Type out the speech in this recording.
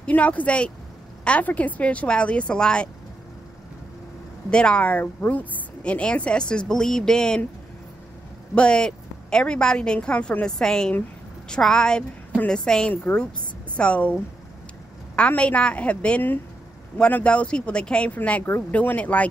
You know, because African spirituality is a lot that our roots and ancestors believed in, but everybody didn't come from the same tribe, from the same groups. So I may not have been one of those people that came from that group doing it.